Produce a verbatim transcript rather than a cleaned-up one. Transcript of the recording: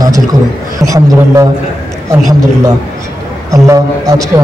নাজিল করুন। আলহামদুলিল্লাহ, আলহামদুলিল্লাহ। আল্লাহ আজকে।